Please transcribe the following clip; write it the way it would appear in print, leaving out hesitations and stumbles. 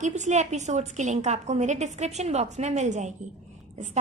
पिछले एपिसोड्स की लिंक आपको मेरे डिस्क्रिप्शन बॉक्स में मिल जाएगी।